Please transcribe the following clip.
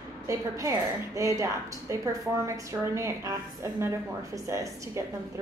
They prepare, they adapt, they perform extraordinary acts of metamorphosis to get them through.